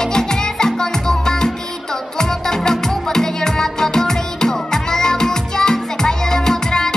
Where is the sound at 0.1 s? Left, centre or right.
Centre.